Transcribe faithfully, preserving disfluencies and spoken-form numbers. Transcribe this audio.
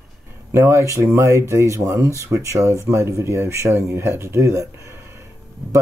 Now I actually made these ones, which I've made a video showing you how to do that.